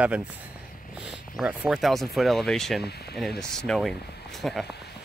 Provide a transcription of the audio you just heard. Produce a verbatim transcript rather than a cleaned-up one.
Seventh. We're at four thousand foot elevation and it is snowing.